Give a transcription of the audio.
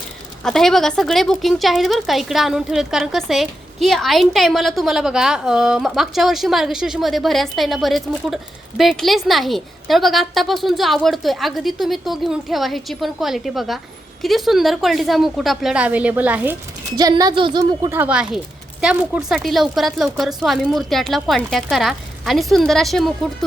आता हे बघा, सगळे बुकिंगचे आहेत बरं का, इकडं आणून ठेवलेत. कारण कसं आहे की ऐन टायमाला तुम्हाला बघा, मागच्या वर्षी मार्गशीर्षमध्ये बऱ्याच ताईंना बरेच मुकुट भेटलेच नाही. तर बघा, आत्तापासून जो आवडतोय अगदी तुम्ही तो घेऊन ठेवा. ह्याची पण क्वालिटी बघा, किती सुंदर क्वालिटीचा मुकुट आपल्याकडे अवेलेबल आहे. ज्यांना जो जो मुकुट हवा आहे त्या मुकुटसाठी लवकरात लवकर स्वामी मूर्ती आर्टला कॉन्टॅक्ट करा आणि सुंदर असे मुकुट.